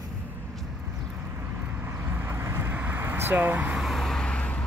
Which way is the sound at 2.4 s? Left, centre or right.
Right.